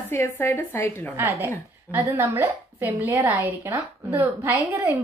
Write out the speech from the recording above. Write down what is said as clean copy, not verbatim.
CSIയുടെ സൈറ്റിലുണ്ട്. അതെ, അത് നമ്മൾ ഫെമിലിയർ ആയിരിക്കണം. ഇത് ഭയങ്കര.